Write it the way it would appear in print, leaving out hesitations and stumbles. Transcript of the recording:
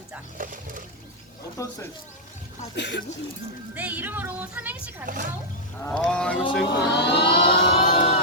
어떤 센스? 내 이름으로 삼행시 가능하오? 아, 이거 센스.